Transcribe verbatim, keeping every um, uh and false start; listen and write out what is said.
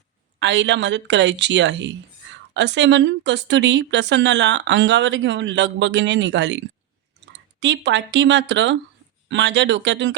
आईला मदत करायची आहे. असे म्हणून कस्तुरी प्रसन्नाला अंगावर घेऊन लगबगीने निघाली. ती पाटी मात्र माझ्या डोक्यातून.